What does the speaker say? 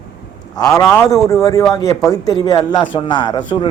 ஆறாவது ஒரு அறிவாகிய பகுத்தறிவை அல்லாஹ் சொன்னான். ரசூல்.